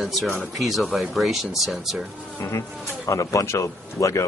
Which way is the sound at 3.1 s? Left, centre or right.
Left.